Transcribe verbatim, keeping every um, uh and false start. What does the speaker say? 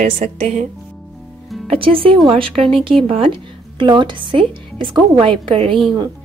कर सकते हैं। अच्छे से वॉश करने के बाद क्लॉथ से इसको वाइप कर रही हूँ।